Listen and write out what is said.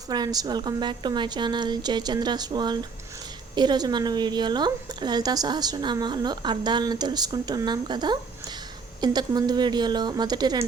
Friends, welcome back to my channel Jayachandra's world. ఈరోజు మన వీడియోలో లలితా సహస్రనామాలు అర్థాలను తెలుసుకుంటున్నాం కదా. ఇంతకు ముందు వీడియోలో మొదటి రెండు